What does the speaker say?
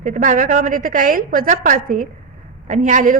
तिथे भागाकारामध्ये इथं काय येईल? वजा 5 येईल. आणि हे आलेलं.